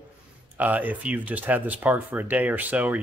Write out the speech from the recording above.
If you've just had this parked for a day or so, or